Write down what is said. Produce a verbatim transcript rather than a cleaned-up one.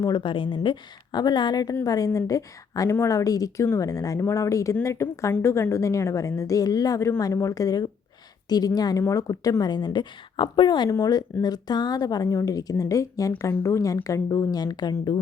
പറയുന്നുണ്ട്. അപ്പോൾ ലാലേട്ടൻ പറയുന്നുണ്ട് അനുമോൾ അവിടെ ഇരിക്കൂ എന്ന് പറയുന്നുണ്ട്. അനുമോൾ അവിടെ ഇരുന്നിട്ടും കണ്ടു കണ്ടു എന്ന് തന്നെയാണ് പറയുന്നത്. എല്ലാവരും അനുമോൾക്കെതിരെ തിരിഞ്ഞ അനുമോളെ കുറ്റം പറയുന്നുണ്ട്. അപ്പോഴും അനുമോൾ നിർത്താതെ പറഞ്ഞുകൊണ്ടിരിക്കുന്നുണ്ട്, ഞാൻ കണ്ടു, ഞാൻ കണ്ടു, ഞാൻ കണ്ടു.